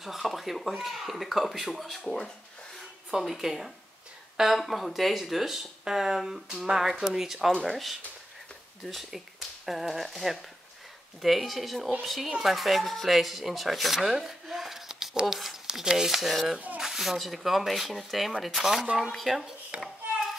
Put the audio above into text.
Zo grappig, die heb ik ooit een keer in de koopjeshoek gescoord. Van de Ikea. Maar goed, deze dus. Maar ik wil nu iets anders. Dus ik heb deze is een optie. My favorite place is inside your hug. Of deze, dan zit ik wel een beetje in het thema, dit palmboompje.